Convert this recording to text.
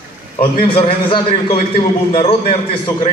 Одним з організаторів колективу був народний артист України.